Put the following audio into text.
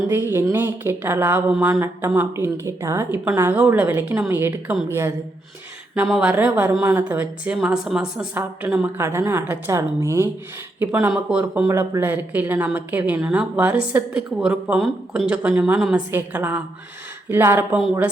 வந்து என்னைய கேட்டால் லாபமா நட்டமா அப்படின்னு கேட்டால், இப்போ நகை உள்ள விலைக்கு நம்ம எடுக்க முடியாது. நம்ம வர்ற வருமானத்தை வச்சு மாதம் மாதம் சாப்பிட்டு நம்ம கடனை அடைச்சாலுமே, இப்போ நமக்கு ஒரு பொம்பளை பிள்ளை இருக்குது, இல்லை நமக்கே வேணும்னா வருஷத்துக்கு ஒரு பவுன் கொஞ்சம் கொஞ்சமாக நம்ம சேர்க்கலாம். இல்லை அரை பவுன் கூட.